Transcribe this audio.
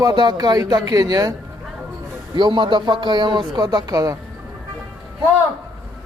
Składaka i takie, nie? Yo motherfucker, ja mam składaka. Fuck!